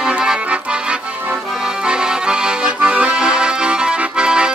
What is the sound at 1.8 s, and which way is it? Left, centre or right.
Accordion, right.